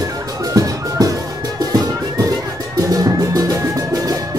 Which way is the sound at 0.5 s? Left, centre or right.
Right.